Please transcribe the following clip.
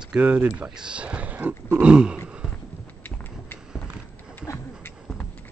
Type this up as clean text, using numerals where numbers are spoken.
Good advice.